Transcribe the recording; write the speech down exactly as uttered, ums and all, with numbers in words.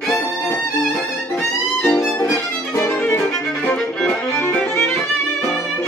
(no speech)